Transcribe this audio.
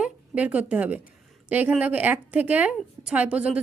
বের করতে হবে। তো এখানে দেখো 1 থেকে 6 পর্যন্ত।